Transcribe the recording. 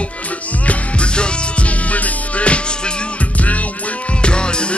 Because there's too many things for you to deal with. Dying.